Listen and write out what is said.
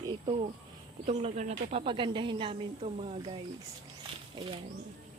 Itong lugar na to, papagandahin namin to mga guys. Ayan.